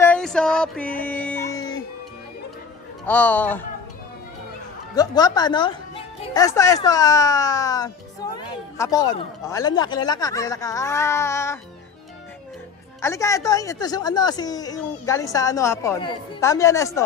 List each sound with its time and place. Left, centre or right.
0.0 s a sound: centre
3.1 s speech: centre
4.9 s speech: centre
13.0 s speech: centre